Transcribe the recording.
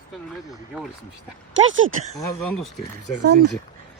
Öyle diyordu. Gavur ismi işte. Gerçekten. Ha, Zandos diyordu bize kızınca.